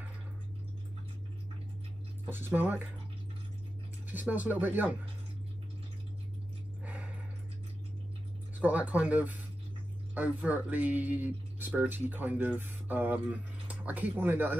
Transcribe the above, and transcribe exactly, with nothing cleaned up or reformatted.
What's it smell like? She smells a little bit young. It's got that kind of overtly spirity kind of, um, I keep wanting to,